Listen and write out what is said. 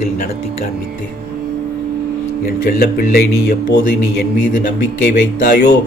நடத்தி காண்பித்தேன். என் செல்லப்பிள்ளை, நீ எப்போது நீ என் மீது நம்பிக்கை வைத்தாயோ?